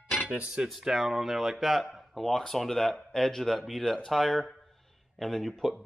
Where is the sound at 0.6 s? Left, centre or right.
Centre.